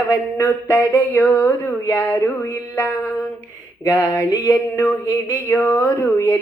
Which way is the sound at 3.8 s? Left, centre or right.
Left.